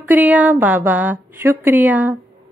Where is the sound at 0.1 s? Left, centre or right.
Centre.